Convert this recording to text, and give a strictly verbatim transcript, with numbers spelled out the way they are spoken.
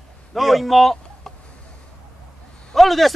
No, immo. Ollu.